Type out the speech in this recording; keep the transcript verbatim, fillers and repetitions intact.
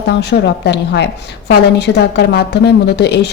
শতাংশ রপ্তানি হয়। ফলে নিষেধাজ্ঞার মাধ্যমে মূলত এই।